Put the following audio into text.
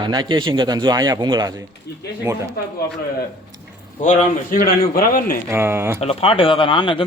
ના કેશિંગ હતા ને જો અહીંયા ભૂંગળા છે મોટા. આપણે ઢોર આમ શિંગડા ને એવું બરાબર ને? હા. એટલે ફાટે હતા ને આને.